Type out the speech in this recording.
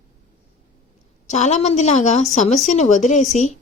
చాలామందిలాగా సమస్యను వదిలేసి.